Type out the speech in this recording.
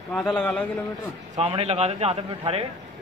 कहाँ था लगा ला किलोमीटर? सामने लगा दे जहाँ तक ठहरे।